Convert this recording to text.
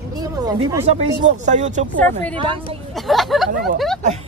Hindi po sa Facebook, sa YouTube po kami. Sir, pwede bang? Ano po? Ay.